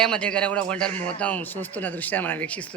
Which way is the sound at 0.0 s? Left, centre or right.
Centre.